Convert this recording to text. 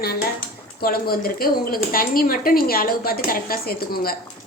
நல்லா குழம்பு வந்திருக்கு. உங்களுக்கு தண்ணி மட்டும் நீங்கள் அளவு பார்த்து கரெக்டாக சேர்த்துக்கோங்க.